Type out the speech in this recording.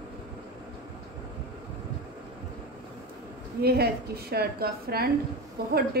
ये है इसकी शर्ट का फ्रंट, बहुत।